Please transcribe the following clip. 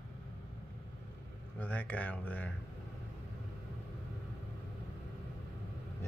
Look at that guy over there.